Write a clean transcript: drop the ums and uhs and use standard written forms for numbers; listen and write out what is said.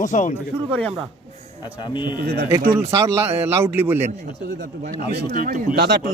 শুরু করি আমরা। আচ্ছা, আমি একটু স্যার লাউডলি বললেন। আমি অতিরিক্ত পুলিশ দাদা একটু।